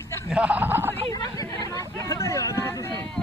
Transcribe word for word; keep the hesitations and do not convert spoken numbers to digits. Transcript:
すいません。